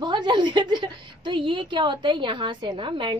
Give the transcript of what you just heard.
बहुत जल्दी। तो ये क्या होता है, यहाँ से ना।